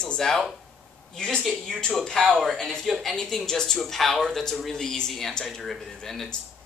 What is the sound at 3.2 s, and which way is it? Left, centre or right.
Speech, centre.